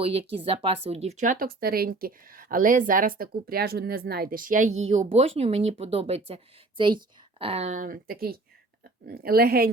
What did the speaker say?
Якісь запаси у дівчаток старенькі, але зараз таку пряжу не знайдеш. Я її обожнюю, мені подобається цей такий легенький.